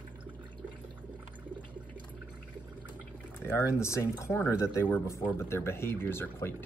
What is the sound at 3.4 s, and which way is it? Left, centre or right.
Speech, left.